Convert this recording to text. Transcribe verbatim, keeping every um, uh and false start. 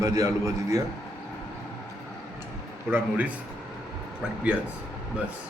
ভাজি, আলু ভাজি দিয়া, পোড়া মরিচ আর পেঁয়াজ, বাস।